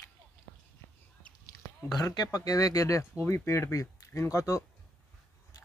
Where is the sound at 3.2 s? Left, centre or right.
Left.